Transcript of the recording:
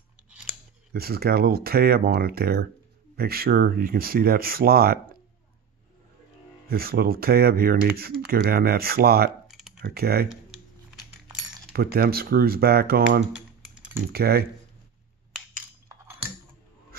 This has got a little tab on it there. Make sure you can see that slot. This little tab here needs to go down that slot, okay? Put them screws back on, okay?